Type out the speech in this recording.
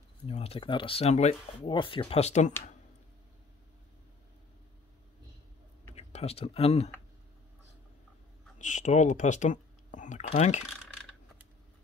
And you want to take that assembly with your piston. Put your piston in, install the piston on the crank.